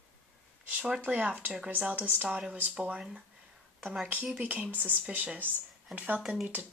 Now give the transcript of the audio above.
Shortly after Griselda's daughter was born, the Marquis became suspicious and felt the need to